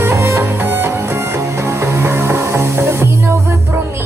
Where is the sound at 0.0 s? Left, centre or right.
Right.